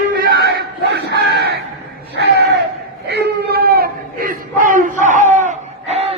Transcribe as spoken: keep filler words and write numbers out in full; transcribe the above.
ইন্ডিয়ায় বসে সে হিন্দু ইসকন সহ।